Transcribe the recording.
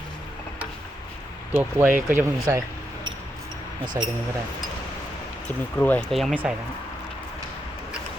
ตัวกลวยก็จะเพิ่งใส่ มาใส่ตรงนี้ก็ได้ จะมีกลวยแต่ยังไม่ใส่นะฮะ